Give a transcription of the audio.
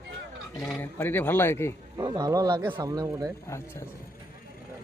হ্যাঁ, পার্টিটা ভালো লাগে কি? ভালো লাগে সামনে বটে। আচ্ছা আচ্ছা।